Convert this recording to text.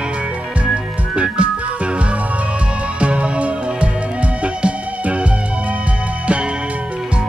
(no speech)